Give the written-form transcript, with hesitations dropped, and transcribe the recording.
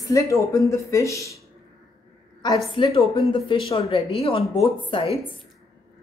Slit open the fish. I've slit open the fish already on both sides.